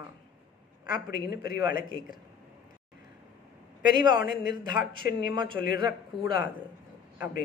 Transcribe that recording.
அப்படின்னு பெரியவாளை கேட்குறேன். பெரியவா உடனே நிர்தாட்சண்யமாக சொல்லிடக்கூடாது அப்படின்னு.